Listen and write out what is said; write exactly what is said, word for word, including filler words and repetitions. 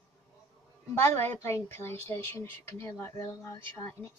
And by the way, they're playing PlayStation, so you can hear like really loud shouting. It's